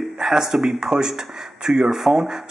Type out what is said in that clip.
Has to be pushed to your phone.